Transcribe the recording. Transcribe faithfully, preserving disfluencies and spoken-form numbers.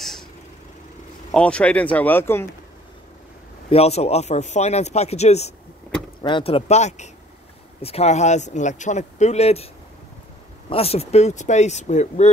All trade-ins are welcome. We also offer finance packages. Round to the back, this car has an electronic boot lid, massive boot space with rear.